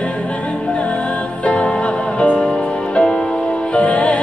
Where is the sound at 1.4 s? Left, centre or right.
Left.